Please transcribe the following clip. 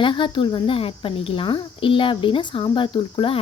மிளகாத்தூள் வந்து ஆட் பண்ணிக்கலாம். இல்லை அப்படின்னா சாம்பார் தூள் கூட.